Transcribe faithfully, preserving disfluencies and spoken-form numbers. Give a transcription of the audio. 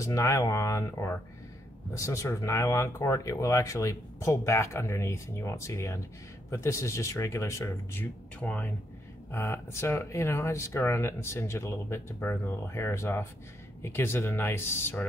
Nylon or some sort of nylon cord, it will actually pull back underneath and you won't see the end. But this is just regular sort of jute twine. Uh, so, you know, I just go around it and singe it a little bit to burn the little hairs off. It gives it a nice sort of